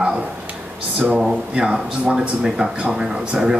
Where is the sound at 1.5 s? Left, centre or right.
Centre.